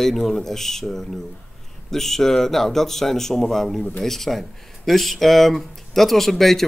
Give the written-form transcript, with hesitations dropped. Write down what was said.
en S0. Dus nou, dat zijn de sommen waar we nu mee bezig zijn. Dus dat was een beetje.